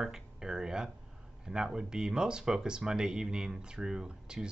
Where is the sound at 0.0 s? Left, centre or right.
Centre.